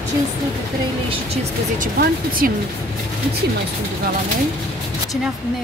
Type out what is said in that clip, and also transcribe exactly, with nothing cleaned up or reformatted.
cinci sute trei lei și cincisprezece bani, puțin, puțin mai scump ca la noi. Ce ne, ne